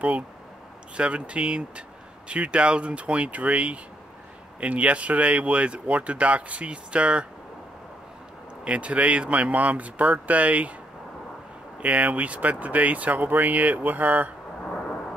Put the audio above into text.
April 17th, 2023, and yesterday was Orthodox Easter, and today is my mom's birthday, and we spent the day celebrating it with her.